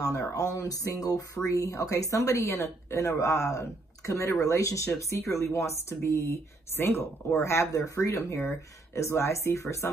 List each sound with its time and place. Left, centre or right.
0.0 s speech: left
6.8 s speech: left